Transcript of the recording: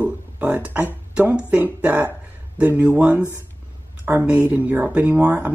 But I don't think that the new ones are made in Europe anymore.